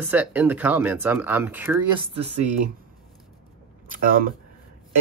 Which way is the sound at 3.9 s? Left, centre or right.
Right.